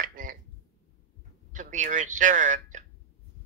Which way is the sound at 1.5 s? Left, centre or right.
Right.